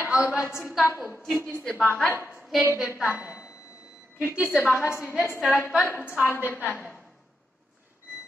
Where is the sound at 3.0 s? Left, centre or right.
Right.